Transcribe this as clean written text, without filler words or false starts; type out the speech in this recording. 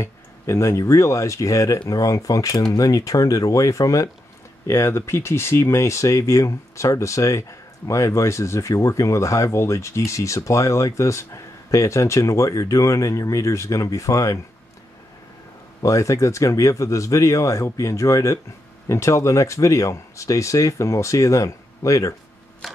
and then you realized you had it in the wrong function, and then you turned it away from it, yeah, the PTC may save you. It's hard to say. My advice is if you're working with a high voltage DC supply like this, pay attention to what you're doing and your meter's going to be fine. Well, I think that's going to be it for this video. I hope you enjoyed it. Until the next video, stay safe and we'll see you then. Later.